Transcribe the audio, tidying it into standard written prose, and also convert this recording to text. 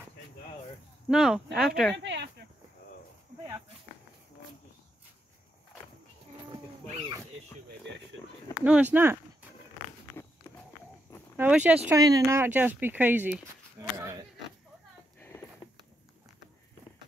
$10. No, after. We're gonna pay after. Oh. We'll pay after. Well, I'm just. If money is an issue, maybe I shouldn't. No, it's not. I was just trying to not just be crazy. All right.